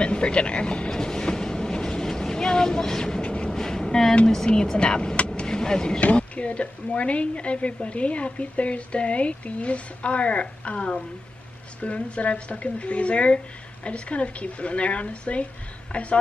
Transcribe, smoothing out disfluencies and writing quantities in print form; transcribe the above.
For dinner. Yum. And Lucy needs a nap, as usual. Good morning, everybody. Happy Thursday. These are spoons that I've stuck in the freezer. I just kind of keep them in there, honestly. I saw